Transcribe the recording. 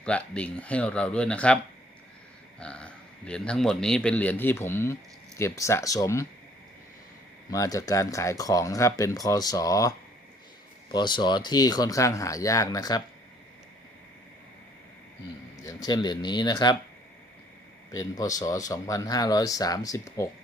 กระดิ่งให้เราด้วยนะครับ เหรียญทั้งหมดนี้เป็นเหรียญที่ผมเก็บสะสม มาจากการขายของนะครับ เป็นพศที่ค่อนข้างหายากนะครับ อย่างเช่นเหรียญนี้นะครับ เป็นพศ 2536